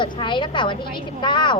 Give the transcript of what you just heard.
ใช้ตั้งแต่วันที่ 29